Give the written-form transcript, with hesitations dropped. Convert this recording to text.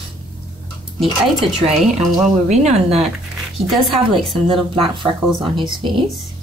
The eye to dry, and while we're waiting on that, he does have like some little black freckles on his face.